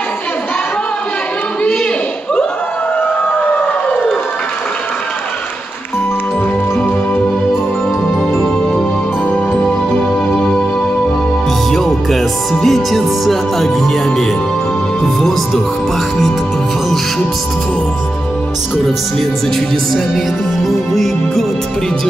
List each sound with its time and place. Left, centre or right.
3.5 s a sound: left
11.7 s speech: centre
20.6 s speech: centre